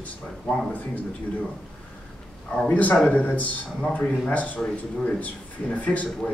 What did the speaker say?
It's like one of the things that you do. We decided that it's not really necessary to do it in a fixed way.